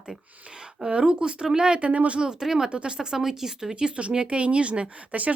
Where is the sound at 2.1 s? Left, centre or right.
Right.